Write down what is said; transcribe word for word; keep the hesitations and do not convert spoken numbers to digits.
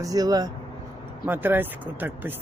Взяла матрасик вот так.